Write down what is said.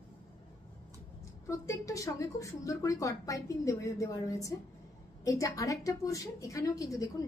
প্রত্যেকটার সঙ্গে খুব সুন্দর করে কট পাইপিং দেওয়া রয়েছে। এটা আরেকটা পোর্শন, এখানেও কিন্তু দেখুন।